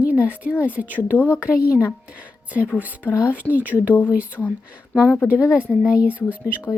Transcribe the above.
Наснилася чудова країна. Це був справжній чудовий сон. Мама подивилась на неї з усмішкою.